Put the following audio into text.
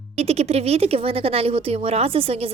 Привітики, привітики! Ви на каналі Готуємо разом. Сьогодні з